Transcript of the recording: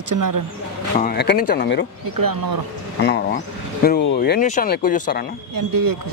చిన్నారాయణ. ఎక్కడి నుంచి అన్న మీరు? ఇక్కడ అన్నవరం. అన్నవరం. మీరు ఏ న్యూస్ ఛానల్ ఎక్కువ చూస్తారన్న? ఎన్టీవీ ఎక్కువ.